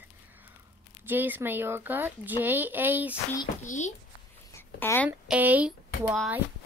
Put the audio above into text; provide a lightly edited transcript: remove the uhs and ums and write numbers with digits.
Jace Mayorga, Jace Mayorga.